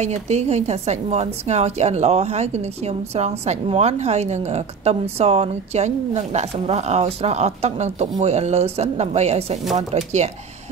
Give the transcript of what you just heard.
នាទីឃើញថាសាច់មាន់ស្ងោរឆ្អិនល្អហើយ គឺនឹងខ្ញុំស្រង់សាច់មាន់ហើយនឹងខ្ទឹមសនឹងចេញ និងដាក់សម្រស់ឲ្យស្រស់អស់ទឹក និងទុកមួយអន្លើសិន ដើម្បីឲ្យសាច់មាន់ត្រជាក់។